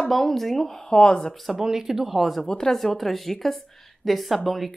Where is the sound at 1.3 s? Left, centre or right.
Centre.